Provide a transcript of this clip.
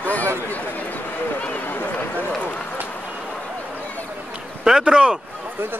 Πέτρο!